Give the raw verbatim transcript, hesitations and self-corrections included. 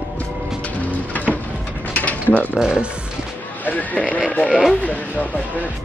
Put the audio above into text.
About this. Okay.